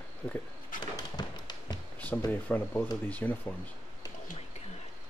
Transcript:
Look at, there's somebody in front of both of these uniforms. Oh my God.